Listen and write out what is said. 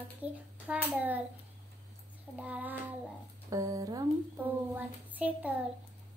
Laki, father, saudara, Perempuan. Sister.